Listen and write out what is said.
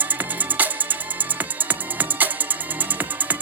(no speech)